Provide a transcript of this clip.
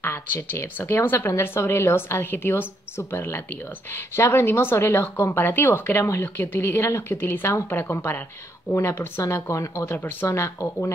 Adjectives. Ok, vamos a aprender sobre los adjetivos superlativos. Ya aprendimos sobre los comparativos, que eran los que utilizábamos para comparar una persona con otra persona o una